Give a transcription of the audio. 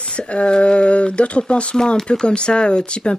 D'autres pansements un peu comme ça, type un